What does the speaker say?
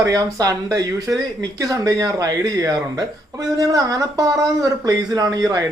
അറിയാം, Sunday usually മിക്ക Sunday ഞാൻ റൈഡ് ചെയ്യാറുണ്ട്. അപ്പോൾ ഇത് ഞങ്ങൾ ആനപ്പാറ എന്നൊരു പ്ലേസിലാണ് ഈ റൈഡ്.